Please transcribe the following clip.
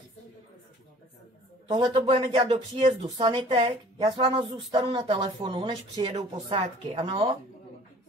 Tohle to budeme dělat do příjezdu sanitek. Já s váma zůstanu na telefonu, než přijedou posádky, ano?